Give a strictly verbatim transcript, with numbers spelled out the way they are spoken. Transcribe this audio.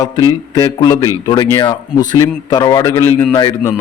ത്തിൽ തേക്കുള്ളതിൽ തുടങ്ങിയ മുസ്ലിം തറവാടുകളിൽ നിന്നായിരുന്നെന്ന്.